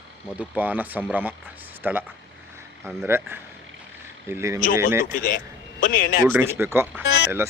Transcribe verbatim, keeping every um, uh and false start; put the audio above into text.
ಮಧುಪಾನ ಸಂಭ್ರಮ ಸ್ಥಳ. ಅಂದರೆ ಇಲ್ಲಿ ನಿಮಗೆ ಏನೇ ಬನ್ನಿ, ಎಣ್ಣೆ. ಕೂಲ್ ಡ್ರಿಂಕ್ಸ್ ಬೇಕೋ ಎಲ್ಲ.